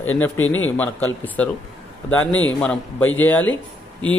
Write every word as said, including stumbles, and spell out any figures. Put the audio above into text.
ఎన్ఎఫ్టీని మనకు కల్పిస్తారు. దాన్ని మనం బై చేయాలి. ఈ.